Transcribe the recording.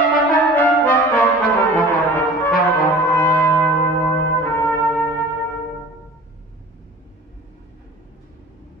(no speech)